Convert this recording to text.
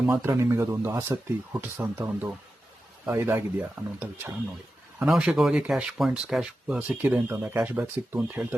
ಮಾತ್ರ ನಿಮಗೆ ಅದೊಂದು ಆಸಕ್ತಿ ಹುಟ್ಟಿಸೋಂಥ ಒಂದು ಇದಾಗಿದೆಯಾ ಅನ್ನುವಂಥ ವಿಚಾರ ನೋಡಿ. ಅನಾವಶ್ಯಕವಾಗಿ cash points, cash ಸಿಕ್ಕಿದೆ ಅಂತಂದ್ರೆ, ಕ್ಯಾಶ್ ಬ್ಯಾಕ್ ಸಿಕ್ತು ಅಂತ ಹೇಳ್ತಾ.